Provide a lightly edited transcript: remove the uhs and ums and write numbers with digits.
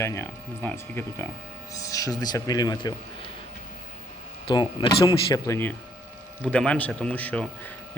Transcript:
Не знаю, скільки тут, 60 мм. То на цьому зчепленні буде менше, тому що